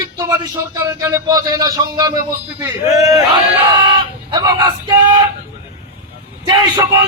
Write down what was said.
কর্তৃত্ববাদী সরকারের কানে পৌঁছায় না। সংগ্রামী উপস্থিতি, আমরা এবং আজকে যে সকল।